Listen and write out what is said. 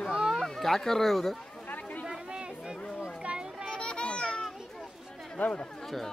क्या कर रहे हो उधर? अच्छा।